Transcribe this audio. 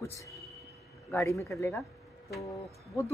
कुछ गाड़ी में कर लेगा। तो वो।